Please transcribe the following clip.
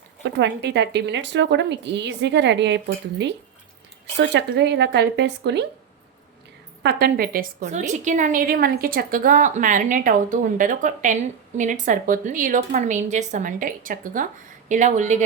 ఒక 20-30 మినిట్స్లో కూడా మీకు ఈజీగా రెడీ అయిపోతుంది. సో చక్కగా ఇలా కలిపేసుకుని పక్కన పెట్టేసుకోండి. చికెన్ అనేది మనకి చక్కగా మ్యారినేట్ అవుతూ ఉంటుంది. ఒక 10 మినిట్స్ సరిపోతుంది. ఈలోపు మనం ఏం చేస్తామంటే చక్కగా ఇలా ఉల్లిగడ్డ.